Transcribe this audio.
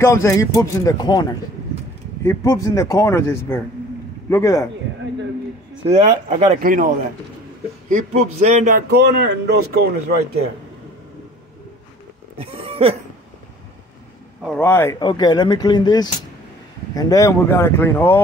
Comes and he poops in the corner. He poops in the corner, this bird. Look at that. Yeah, I love you too. See that? I gotta clean all that. He poops there in that corner and those corners right there. All right. Okay, let me clean this. And then we gotta clean all.